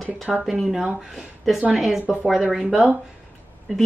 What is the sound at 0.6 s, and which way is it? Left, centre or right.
Speech, centre.